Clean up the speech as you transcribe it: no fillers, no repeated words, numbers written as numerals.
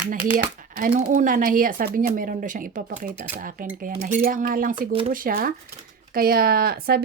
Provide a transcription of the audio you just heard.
Nahiya, anong una nahiya, sabi niya meron daw siyang ipapakita sa akin. Kaya nahiya nga lang siguro siya. Kaya sabi